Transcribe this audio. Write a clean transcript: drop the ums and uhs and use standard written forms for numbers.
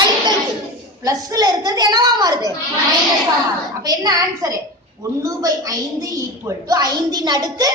கழித்தல் குறி. பிளஸ்ல இருக்கிறது என்னவா மாறுது? மைனஸா மாறுது. அப்ப என்ன ஆன்சரு? 1/5 ஈக்குவல் to 5இன் அடுக்கு.